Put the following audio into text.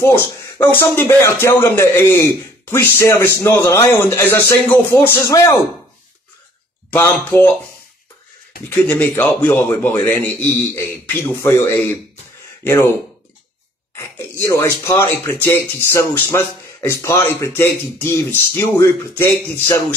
Force. Well, somebody better tell them that a police service in Northern Ireland is a single force as well. Bampot. You couldn't make it up. We all Willie Rennie, he a paedophile, you know, his party protected Cyril Smith, his party protected David Steele, who protected Cyril